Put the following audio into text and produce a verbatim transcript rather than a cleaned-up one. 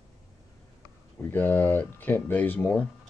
We got Kent Bazemore.